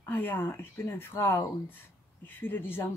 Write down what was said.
Ah ja, ich bin eine Frau und ich fühle die